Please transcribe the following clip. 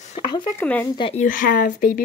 I would recommend that you have baby